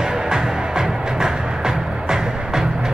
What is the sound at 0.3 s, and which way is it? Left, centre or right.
Music, centre.